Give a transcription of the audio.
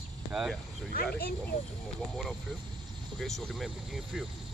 Okay. Yeah, so you got it? One more outfield. Okay, so remember, infield.